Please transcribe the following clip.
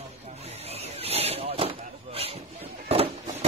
I did that as well.